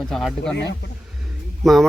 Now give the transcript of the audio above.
కొంచెం అడ్డుకున్నాయి. మా.